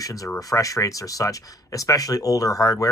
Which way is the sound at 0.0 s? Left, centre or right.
Left.